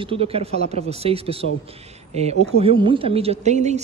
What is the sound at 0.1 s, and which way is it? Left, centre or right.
A man's voice, right.